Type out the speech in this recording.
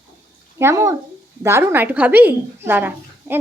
কেমন? দারুণ। আর একটু খাবি? দাঁড়া।